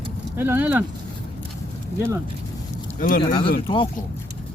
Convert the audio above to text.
Elon Elon Elon. Elon, Elon. Talk.